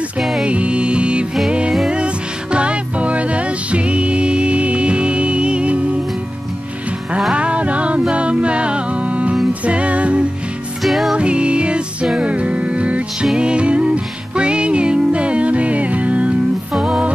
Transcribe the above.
Gave his life for the sheep. Out on the mountain, still he is searching, bringing them in for.